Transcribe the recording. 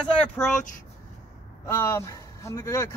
As I approach, I'm going to